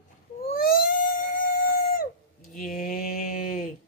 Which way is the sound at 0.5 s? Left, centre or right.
Left.